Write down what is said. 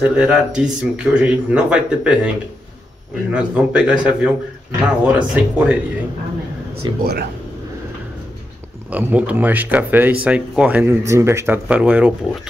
Aceleradíssimo, que hoje a gente não vai ter perrengue. Hoje nós vamos pegar esse avião na hora, sem correria, hein? Amém. Simbora. Vamos tomar esse café e sair correndo desembestado para o aeroporto.